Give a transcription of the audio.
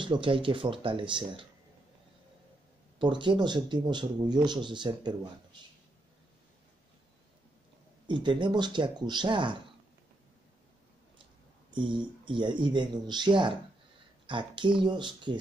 Es lo que hay que fortalecer. ¿Por qué nos sentimos orgullosos de ser peruanos? Y tenemos que acusar y denunciar a aquellos que